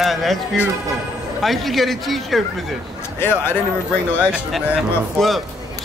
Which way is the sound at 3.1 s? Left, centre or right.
Left.